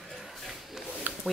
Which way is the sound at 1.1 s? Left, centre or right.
Right.